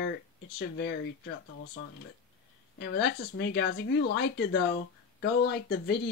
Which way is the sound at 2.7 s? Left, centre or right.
Left.